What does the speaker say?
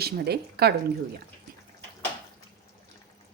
डिशमध्ये काढून घेऊया.